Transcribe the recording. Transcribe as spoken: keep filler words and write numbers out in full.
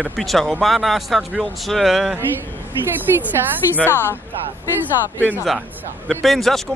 De Pizza Romana straks bij ons. Uh... Geen pizza. Pizza. Nee. Pinza. Pinza. De pinza's komt.